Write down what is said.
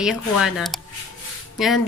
Juana. Yan.